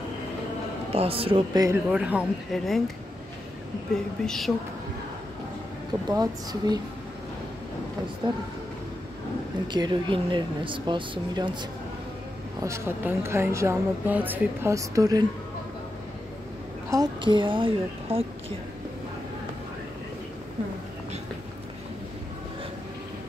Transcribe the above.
10 րոպե էլ որ համբերենք, Baby Shop կբացվի։ Այստեղ ընկերուհիներն են սպասում իրանց աշխատանքային ժամը բացվի փաստորեն։ Փակ է, այո, փակ է։